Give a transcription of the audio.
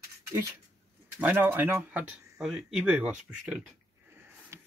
Einer hat bei eBay was bestellt.